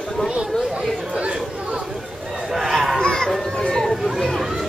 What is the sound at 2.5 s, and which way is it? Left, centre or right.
Chatter, centre.